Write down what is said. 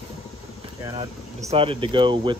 And I decided to go with